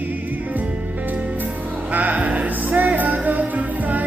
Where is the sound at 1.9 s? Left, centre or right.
Right.